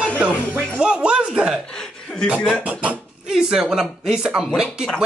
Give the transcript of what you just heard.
What was that? Did you see that? He said I'm naked.